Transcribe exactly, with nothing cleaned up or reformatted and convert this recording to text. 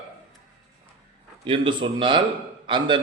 என்று சொன்னால் அந்த.